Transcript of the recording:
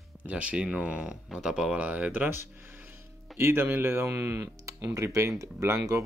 Y así no tapaba la de detrás. Y también le da un repaint blanco.